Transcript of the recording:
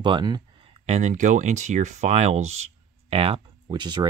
Button and then go into your Files app, which is right.